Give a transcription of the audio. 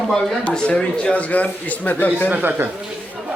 Sevinç Yazgan, İsmet Akın. İsmet Akın.